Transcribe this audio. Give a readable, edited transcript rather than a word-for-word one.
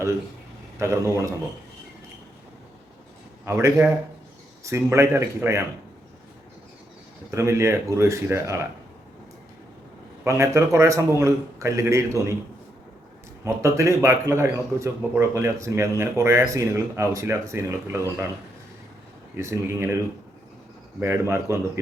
അത് തകർന്നു പോകുന്ന സംഭവം. അവിടെയൊക്കെ സിമ്പിളായിട്ട് അലക്കി കളയാണ് എത്ര വലിയ ഖുറേഷിയുടെ ആളാണ്. അപ്പം അങ്ങനത്തെ കുറേ സംഭവങ്ങൾ കല്ലുകടിയായിട്ട് തോന്നി. മൊത്തത്തിൽ ബാക്കിയുള്ള കാര്യങ്ങളൊക്കെ വെച്ച് നോക്കുമ്പോൾ കുഴപ്പമില്ലാത്ത സിനിമയാണ്. ഇങ്ങനെ കുറേ സീനുകൾ ആവശ്യമില്ലാത്ത സീനുകളൊക്കെ ഉള്ളതുകൊണ്ടാണ് ഈ സിനിമയ്ക്ക് ഇങ്ങനെ ഒരു ബാഡ് മാർക്ക് വന്നത്.